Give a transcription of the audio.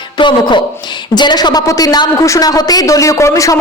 প্রমুখ। জেলা সভাপতির নাম ঘোষণা হতেই দলীয় কর্মী।